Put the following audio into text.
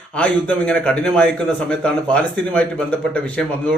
ആ യുദ്ധം ഇങ്ങനെ കഠിനമായിരിക്കുന്ന സമയത്താണ് പാലസ്തീനുമായിട്ട് ബന്ധപ്പെട്ട വിഷയം വന്നത്.